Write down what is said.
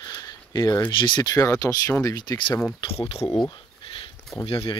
Et j'essaie de faire attention, d'éviter que ça monte trop trop haut. Donc on vient vérifier.